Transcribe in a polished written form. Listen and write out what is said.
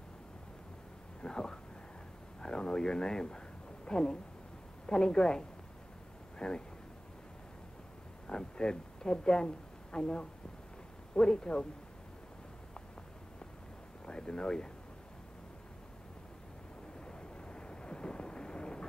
No, I don't know your name. Penny. Penny Gray. Penny. I'm Ted. Ted Daniels, I know. Woody told me. Glad to know you.